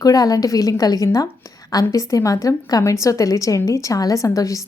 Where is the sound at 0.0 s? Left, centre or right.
Left.